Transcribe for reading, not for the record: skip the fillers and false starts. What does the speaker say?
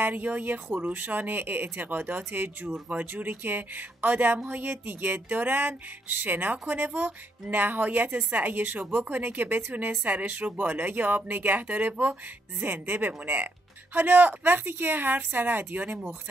دریای خروشان اعتقادات جور و جوری که آدم‌های دیگه دارن شنا کنه و نهایت سعیشو بکنه که بتونه سرش رو بالای آب نگه داره و زنده بمونه. حالا وقتی که حرف سر ادیان مختلف.